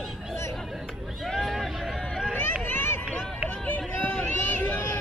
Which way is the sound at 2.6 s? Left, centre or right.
Left.